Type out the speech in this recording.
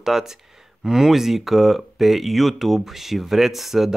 Ascultați muzică pe YouTube și vreți să